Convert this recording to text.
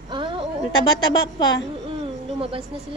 Ah, oo. Ang taba-taba pa. Lumabas na sila.